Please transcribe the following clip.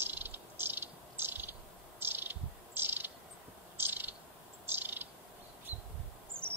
(no speech)